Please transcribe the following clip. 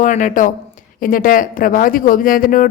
കേട്ടോ. എന്നിട്ട് പ്രഭാവതി ഗോപിനാഥനോട്.